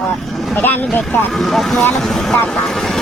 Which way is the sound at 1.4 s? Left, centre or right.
Centre.